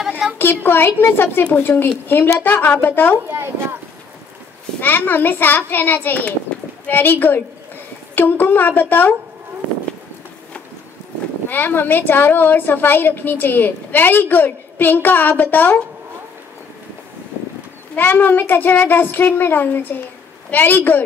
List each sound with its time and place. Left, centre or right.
0.4 s a child's voice: left
3.3 s speech: right
4.7 s a woman's voice: left
11.4 s a woman's voice: left
17.9 s a woman's voice: left